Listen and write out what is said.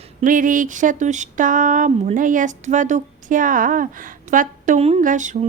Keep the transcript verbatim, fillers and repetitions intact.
నిరీక్ష్య తుష్టా మునయస్త్వదుక్త్యా త్వత్తుంగ.